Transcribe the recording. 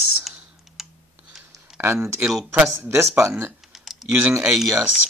And it'll press this button using a